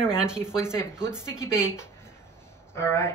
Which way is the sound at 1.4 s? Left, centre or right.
Centre.